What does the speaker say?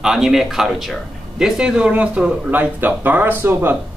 Anime culture. This is almost like the birth of a